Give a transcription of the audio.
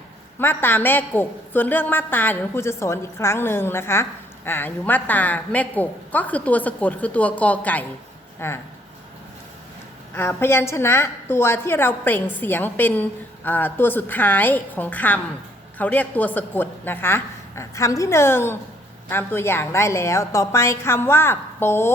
มาตราแม่กก ส่วนเรื่องมาตราเดี๋ยวครูจะสอนอีกครั้งหนึ่งนะคะ อยู่มาตราแม่กกก็คือตัวสะกดคือตัวกอไก่ พยัญชนะตัวที่เราเปล่งเสียงเป็น ตัวสุดท้ายของคำเขาเรียกตัวสะกดนะคะคำที่หนึ่งตามตัวอย่างได้แล้ว ต่อไปคำว่าโป๊